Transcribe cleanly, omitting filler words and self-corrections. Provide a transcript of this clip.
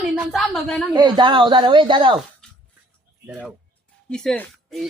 এই দাঁড়াও দাঁড়াও, এই দাঁড়াও দাঁড়াও। কিসে? এই।